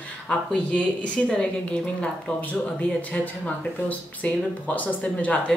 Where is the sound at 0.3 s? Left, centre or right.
Centre.